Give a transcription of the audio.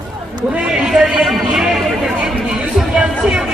오늘 이 자리엔 미래의 동력인 우리 유소년 체육.